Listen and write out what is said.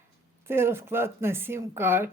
Це розклад на 7 карт.